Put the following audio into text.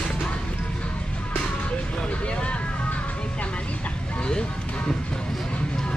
Lo lleva en camarita. Sí.